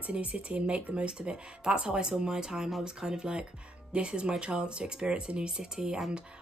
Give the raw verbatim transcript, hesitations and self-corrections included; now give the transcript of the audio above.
A new city and make the most of it. That's how I saw my time. I was kind of like, this is my chance to experience a new city and